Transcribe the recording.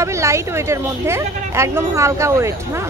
Light ওয়েটের মধ্যে, একদম হালকা ওয়েট। হ্যাঁ।